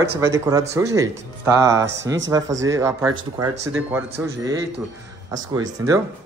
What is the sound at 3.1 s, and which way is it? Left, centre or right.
Speech, right.